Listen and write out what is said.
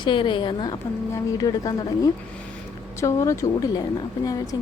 Share ചെയ്യാമെന്ന്. അപ്പം ഞാൻ വീഡിയോ എടുക്കാൻ തുടങ്ങി. ചോറ് ചൂടില്ലായിരുന്നു. അപ്പം ഞാൻ വിചാരിച്ചു.